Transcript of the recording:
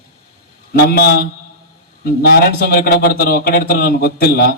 ನಮ್ಮ ನಾರಾಯಣ ಸ್ವಾಮಿ ಕಡೆ ಬರ್ತಾರೋ ಆ ಕಡೆ ಇರ್ತಾರೋ ನನ್ಗೆ ಗೊತ್ತಿಲ್ಲ.